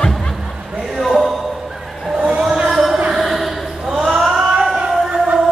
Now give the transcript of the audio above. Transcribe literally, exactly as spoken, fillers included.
ไม่รู้ โอ้น่าสงสาร โอ้ย